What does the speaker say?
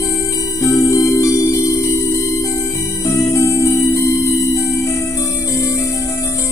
(no speech)